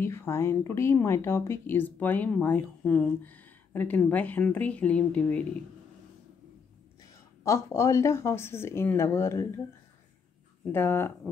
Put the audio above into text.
Fine. Today my topic is Poem My Home, written by Henry Haleem Trivedi. Of all the houses in the world, the